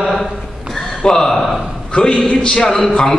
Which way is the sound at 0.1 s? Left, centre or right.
Centre.